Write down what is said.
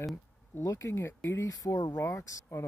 And looking at 84 rocks on a